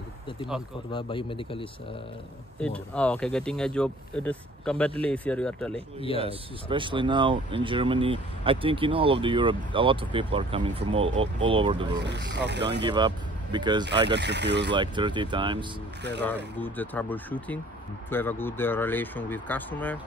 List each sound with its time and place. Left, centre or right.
0.9 s speech: centre
2.6 s speech: centre
5.9 s speech: centre
6.2 s speech: centre
12.0 s speech: right
12.8 s speech: centre
14.1 s speech: right
14.7 s speech: centre
16.5 s speech: centre